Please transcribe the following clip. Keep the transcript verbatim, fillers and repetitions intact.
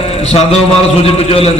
Shantakumar സൂചിപ്പിച്ചല്ലോ.